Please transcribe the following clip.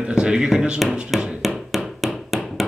Atsargiai, kad nesulūžtų jisai.